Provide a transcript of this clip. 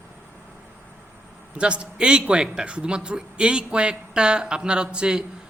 Just এই কয়েকটা, শুধুমাত্র এই কয়েকটা আপনার হচ্ছে।